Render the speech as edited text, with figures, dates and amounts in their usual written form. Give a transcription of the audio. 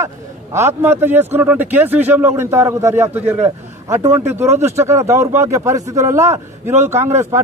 ఆత్మహత్య చేసుకున్నటువంటి కేసు విషయంలో కూడా ఇంతవరకు దర్యాప్తు జరగలేదు. అటువంటి దురదృష్టకర దౌర్భాగ్య పరిస్థితులలో ఈరోజు కాంగ్రెస్ పార్టీ.